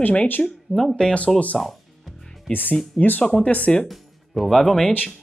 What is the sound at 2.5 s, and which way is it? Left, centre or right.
Speech, left.